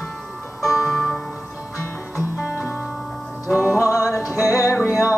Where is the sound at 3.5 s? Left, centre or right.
Right.